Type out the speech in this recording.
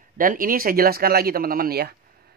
Dan ini saya jelaskan lagi teman-teman ya.